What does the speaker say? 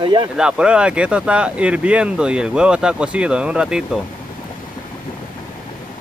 La prueba de que esto está hirviendo y el huevo está cocido en un ratito.